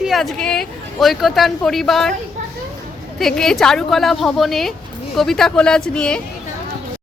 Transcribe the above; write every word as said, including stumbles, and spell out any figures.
আজকে ঐকতান পরিবার থেকে চারুকলা ভবনে কবিতা কোলাজ নিয়ে।